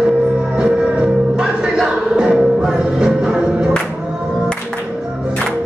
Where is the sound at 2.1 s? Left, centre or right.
Centre.